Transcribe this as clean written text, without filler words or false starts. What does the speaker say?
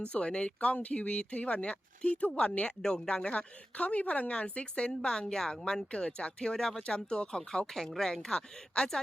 สวยในกล้องทีวีที่ทุกวันนี้โด่งดังนะคะ เขามีพลังงาน sixth sense บางอย่าง มันเกิดจากเทวดาประจำตัวของเขาแข็งแรงค่ะ อาจารย์